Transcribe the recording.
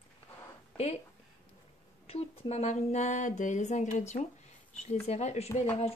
Et toute ma marinade et les ingrédients, je vais les rajouter.